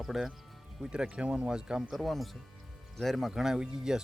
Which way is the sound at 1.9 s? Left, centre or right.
Centre.